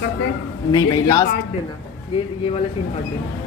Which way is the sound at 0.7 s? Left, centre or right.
Centre.